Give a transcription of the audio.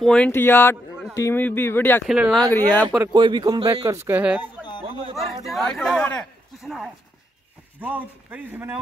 Point या team भी बढ़िया खेलने लग रही है, पर कोई भी कम बैक कर सके है।